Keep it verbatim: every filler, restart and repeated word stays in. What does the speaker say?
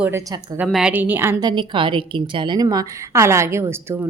కూడా చక్కగా మ్యాడీని అందరినీ కారు ఎక్కించాలని మా అలాగే వస్తూ.